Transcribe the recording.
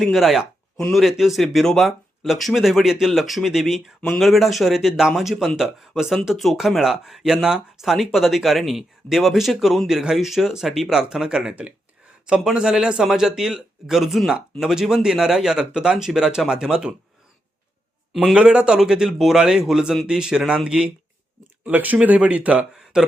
लिंगराया, हुन्नूर येथील श्री बिरोबा, लक्ष्मी दहिवड येथील लक्ष्मी देवी, मंगळवेढा शहर येथील दामाजी पंत व संत चोखामेळा यांना स्थानिक पदाधिकाऱ्यांनी देवाभिषेक करून दीर्घायुष्यासाठी प्रार्थना करण्यात आली. संपन्न झालेल्या समाजातील गरजूंना नवजीवन देणाऱ्या या रक्तदान शिबिराच्या माध्यमातून मंगळवेढा तालुक्यातील बोराळे, हुलजंती, शिरनांदगी, लक्ष्मी दहिवड इथं तर.